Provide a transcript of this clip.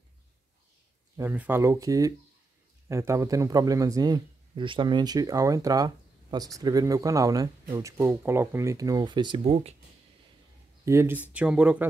Me falou que tava tendo um problemazinho justamente ao entrar para se inscrever no meu canal, né? Eu, tipo, coloco um link no Facebook e ele disse que tinha uma burocracia.